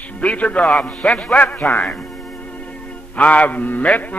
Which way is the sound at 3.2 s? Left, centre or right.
Left.